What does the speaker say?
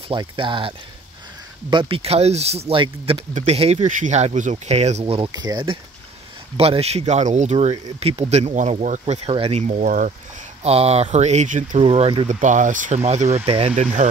Like that. But because like the behavior she had was okay as a little kid, but as she got older, people didn't want to work with her anymore. Her agent threw her under the bus. Her mother abandoned her.